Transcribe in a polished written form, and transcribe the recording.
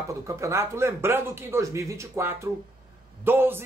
Do campeonato. Lembrando que em 2024, 12